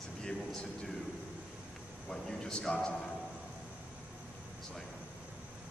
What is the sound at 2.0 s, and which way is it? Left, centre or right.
Speech, centre.